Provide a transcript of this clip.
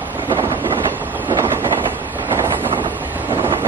(no speech)